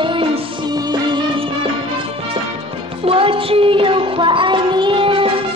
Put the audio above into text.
惜，我只有怀念。